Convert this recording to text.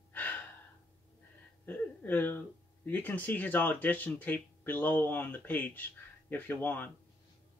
You can see his audition tape below on the page if you want.